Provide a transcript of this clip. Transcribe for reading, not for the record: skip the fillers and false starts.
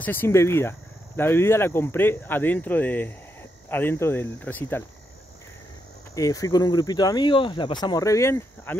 Sin bebida. La bebida la compré adentro del recital. Fui con un grupito de amigos, la pasamos re bien. A mí